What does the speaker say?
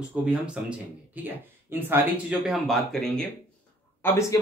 उसको भी हम समझेंगे, ठीक है। इन सारी चीजों पे हम बात करेंगे। अब इसके